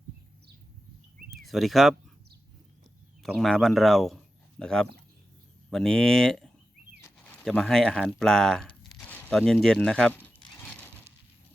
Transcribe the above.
สวัสดีครับ ท้องนาบ้านเรานะครับ วันนี้ จะมาให้อาหารปลา ตอนเย็นๆนะครับ